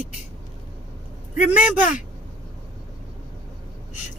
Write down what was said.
Remember.